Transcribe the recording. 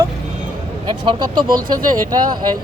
এক সরকার তো বলছে যে এটা।